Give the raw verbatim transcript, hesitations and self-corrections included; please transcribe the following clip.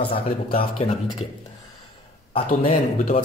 Na základě poptávky a nabídky. A to nejen ubytovací.